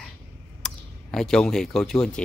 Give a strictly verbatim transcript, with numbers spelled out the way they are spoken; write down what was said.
Nói chung thì cô chú anh chị.